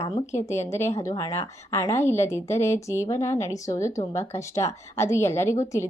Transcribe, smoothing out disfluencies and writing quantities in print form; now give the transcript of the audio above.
ಪ್ರಾಮುಖ್ಯತೆ ಅಂದರೆ ಅದು ಹಣ. ಹಣ ಇಲ್ಲದಿದ್ದರೆ ಜೀವನ ನಡೆಸುವುದು ತುಂಬ ಕಷ್ಟ. ಅದು ಎಲ್ಲರಿಗೂ.